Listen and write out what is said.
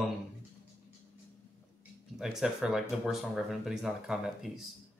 Except for like the Warsong Revenant, but he's not a combat piece.